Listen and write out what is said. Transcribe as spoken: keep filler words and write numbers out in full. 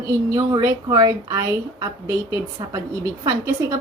Inyong record ay updated sa Pag-ibig Fund. Kasi